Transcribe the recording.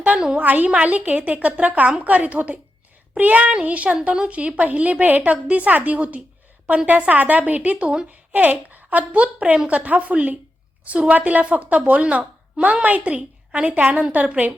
शंतनू आई मालिकेत एकत्र काम करीत होते. प्रिया आणि शंतनूची पहिली भेट अगदी साधी होती, पण त्या साध्या भेटीतून एक अद्भुत प्रेमकथा फुलली. सुरुवातीला फक्त बोलणं, मग मैत्री आणि त्यानंतर प्रेम.